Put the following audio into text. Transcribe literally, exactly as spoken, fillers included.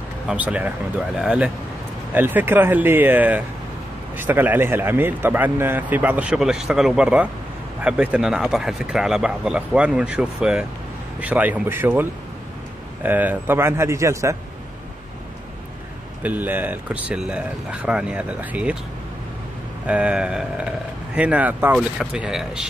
اللهم صل على محمد وعلى آله. الفكرة اللي اشتغل عليها العميل، طبعا في بعض الشغل اشتغلوا برا، وحبيت أن أنا أطرح الفكرة على بعض الأخوان ونشوف إيش رأيهم بالشغل. طبعا هذه جلسة بالكرسي الأخراني هذا الأخير. هنا طاولة تحط فيها.